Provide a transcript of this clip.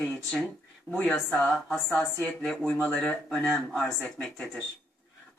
İçin bu yasağa hassasiyetle uymaları önem arz etmektedir.